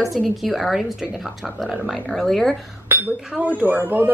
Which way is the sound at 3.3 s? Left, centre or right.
Centre.